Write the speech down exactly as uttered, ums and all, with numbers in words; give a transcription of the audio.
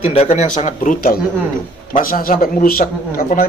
Tindakan yang sangat brutal tuh, gitu. Masa sampai merusak apa namanya.